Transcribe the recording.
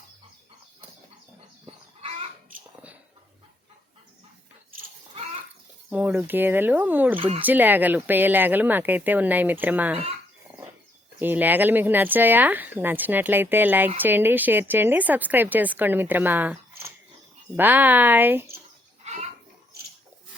3 గేదెలు, 3 బుజ్జి లేగలు, పేయ లేగలు మాకైతే ఉన్నాయి మిత్రమా. ఈ లేగలు మీకు నచ్చాయా? నచ్చినట్లయితే లైక్ చేయండి, షేర్ చేయండి, సబ్స్క్రైబ్ చేసుకోండి మిత్రమా. బాయ్.